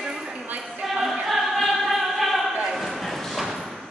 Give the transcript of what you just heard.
He likes to come here. Good.